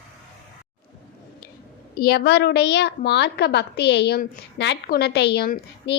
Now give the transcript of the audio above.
எவருடைய மார்க்க பக்தியையும் நற்குணத்தையும்.